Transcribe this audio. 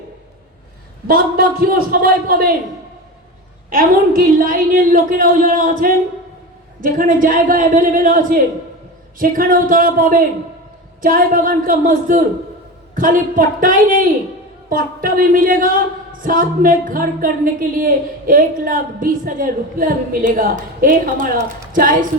বাদ বাকিও সবাই পাবেন। এমনকি লাইনের লোকেরাও যারা আছেন, যেখানে জায়গা অ্যাভেলেবেল আছে সেখানেও তারা পাবেন। चाय बागान का मजदूर खाली पट्टा ही नहीं, पट्टा भी मिलेगा, साथ में घर करने के लिए 1,20,000 रुपया भी मिलेगा। ये हमारा चाय।